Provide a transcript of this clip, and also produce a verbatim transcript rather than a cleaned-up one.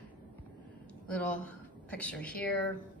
Little picture here.